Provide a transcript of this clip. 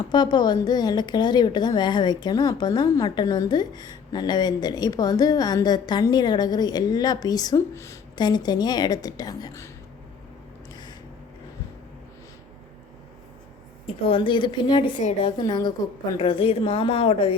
அப்பப்போ வந்து நல்லா கிளறி விட்டு தான் வேக வைக்கணும். அப்போ தான் மட்டன் வந்து நல்லா வெந்துடும். இப்போ வந்து அந்த தண்ணியில் கிடக்கிற எல்லா பீஸும் தனித்தனியாக எடுத்துட்டாங்க. இப்போ வந்து இது பின்னாடி சைடாக நாங்கள் குக் பண்ணுறது. இது மாமாவோட.